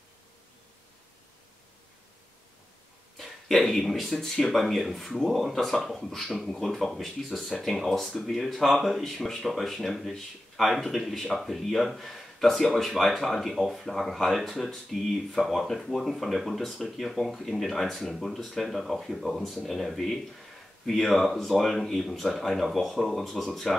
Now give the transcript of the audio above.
Ja, ihr Lieben, ich sitze hier bei mir im Flur und das hat auch einen bestimmten Grund, warum ich dieses Setting ausgewählt habe. Ich möchte euch nämlich eindringlich appellieren, dass ihr euch weiter an die Auflagen haltet, die verordnet wurden von der Bundesregierung in den einzelnen Bundesländern, auch hier bei uns in NRW. Wir sollen eben seit einer Woche unsere sozialen